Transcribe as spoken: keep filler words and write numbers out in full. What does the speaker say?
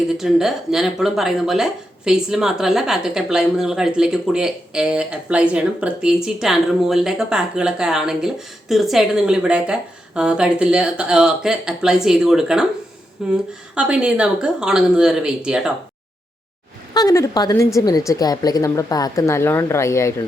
ചെയ്തിട്ടുണ്ട്. ഞാൻ എപ്പോഴും പറയുന്ന പോലെ ഫേസിൽ മാത്രമല്ല, പാക്കൊക്കെ അപ്ലൈ ചെയ്യുമ്പോൾ നിങ്ങൾ കഴുത്തിലേക്ക് കൂടി അപ്ലൈ ചെയ്യണം. പ്രത്യേകിച്ച് ഈ ടാൻ റിമൂവലിന്റെ ഒക്കെ പാക്കുകളൊക്കെ ആണെങ്കിൽ തീർച്ചയായിട്ടും നിങ്ങൾ ഇവിടെയൊക്കെ കഴുത്തിൽ ഒക്കെ അപ്ലൈ ചെയ്ത് കൊടുക്കണം. അപ്പോൾ ഇനി നമുക്ക് ഉണങ്ങുന്നത് വരെ വെയിറ്റ് ചെയ്യാം കേട്ടോ. അങ്ങനെ ഒരു പതിനഞ്ച് മിനിറ്റ് ഒക്കെ ആയപ്പോഴേക്കും നമ്മുടെ പാക്ക് നല്ലോണം ഡ്രൈ ആയിട്ടുണ്ട്.